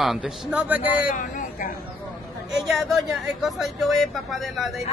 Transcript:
Antes. No, porque no, nunca. Ella, doña, es cosa, yo es papá de la de.